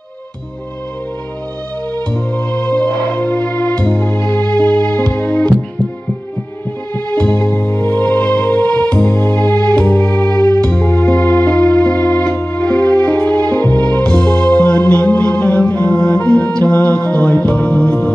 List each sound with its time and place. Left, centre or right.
2.0 s music: centre
7.1 s music: centre